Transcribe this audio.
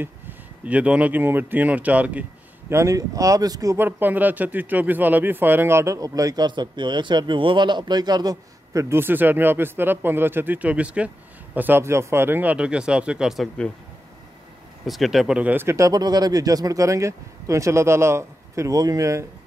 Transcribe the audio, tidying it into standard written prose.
ये दोनों की मूवमेंट 3 और 4 की, यानी आप इसके ऊपर 15 36 24 वाला भी firing order apply कर सकते हो। एक साइड पे वो वाला अप्लाई कर दो, फिर दूसरी साइड में आप इस तरह 15 36 24 के हिसाब से आप फायरिंग आर्डर के हिसाब से कर सकते हो। इसके टैपर वगैरह भी एडजस्टमेंट करेंगे तो इंशाअल्लाह ताला फिर वो भी मैं।